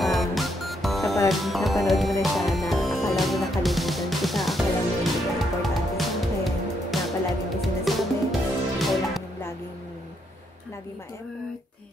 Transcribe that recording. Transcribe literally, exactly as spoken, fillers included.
Uh, kapag napanood mo na siya na akala mo nakalimutan kita, akala mo hindi ka importante sa akin, na palagi mo sinasabi, ikaw lang yung laging, laging ma-effort.